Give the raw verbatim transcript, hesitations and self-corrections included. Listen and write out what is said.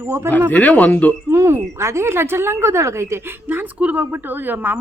Open. ಬರ್ದಿದೆ ಒಂದು. ಹ್ಞೂ, ಅದೇ ಜಲ್ಲಂಗದೊಳಗೈತೆ. ನಾನು ಸ್ಕೂಲ್ಗೆ ಹೋಗ್ಬಿಟ್ಟು ಮಾಮ.